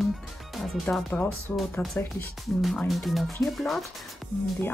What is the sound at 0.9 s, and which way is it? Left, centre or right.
Speech, centre.